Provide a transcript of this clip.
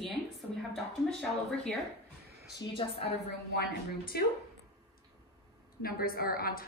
So we have Dr. Michelle over here. She just out of room 1 and room 2. Numbers are on